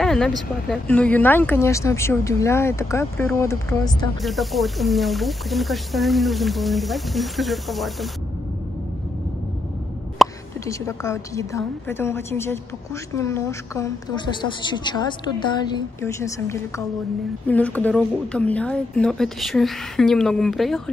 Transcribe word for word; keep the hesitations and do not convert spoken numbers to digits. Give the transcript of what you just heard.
Она бесплатная. Ну, Юнань, конечно, вообще удивляет. Такая природа просто. Вот такой вот у меня лук. Хотя, мне кажется, что не нужно было надевать, потому что жарковато. Тут еще такая вот еда. Поэтому хотим взять покушать немножко, потому что остался еще час тут дали. И очень, на самом деле, голодные. Немножко дорогу утомляет, но это еще немного мы проехали.